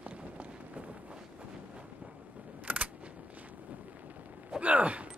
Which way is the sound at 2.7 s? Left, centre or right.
Right.